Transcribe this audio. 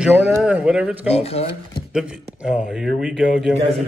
Journer, whatever it's called. V card. Oh, here we go again with the